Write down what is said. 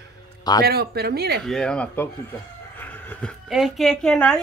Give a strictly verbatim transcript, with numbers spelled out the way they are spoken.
Ah. Pero, pero mire. Y es una tóxica. Es que, es que nadie.